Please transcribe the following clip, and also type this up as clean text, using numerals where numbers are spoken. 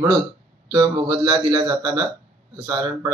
म्हणून तो मोबदला दिला जाताना साधारणपणे.